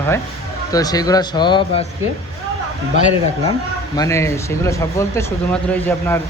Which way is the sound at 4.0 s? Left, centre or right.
Centre.